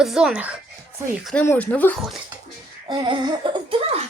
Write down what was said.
Зонах своїх не можна виходити. Так.